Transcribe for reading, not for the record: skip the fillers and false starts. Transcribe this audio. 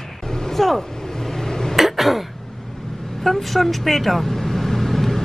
So. 5 Stunden später.